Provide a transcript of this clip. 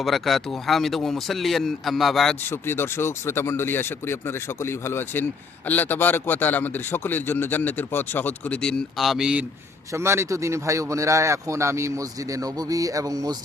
বারাকাতুহু হামিদ ওয়া মুসাল্লিয়ান আম্মা বাদ। সুপ্রিয় দর্শক শ্রোতা মণ্ডলী, আশা করি আপনারা সকলেই ভালো আছেন। আল্লাহ তাবারক ওয়া তাআলা আমাদের সকলের জন্য জান্নাতের পথ সহজ করে দিন, আমিন। সম্মানিত দিনী ভাই ও বোনেরা, এখন আমি মসজিদে নববী এবং মসজিদ